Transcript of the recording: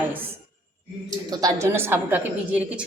পায়েস। তো তার জন্য সাবুটাকে ভিজিয়ে রেখেছি।